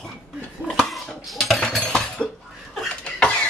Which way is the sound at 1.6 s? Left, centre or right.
Centre.